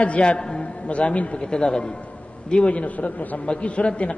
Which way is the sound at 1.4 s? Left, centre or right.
Centre.